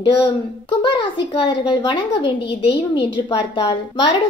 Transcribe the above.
கும்பராசிக்காரர்கள் வணங்க வேண்டிய தெய்வம் என்று பார்த்தால் வருட